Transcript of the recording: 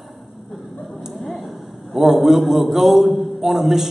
Or we'll go on a mission.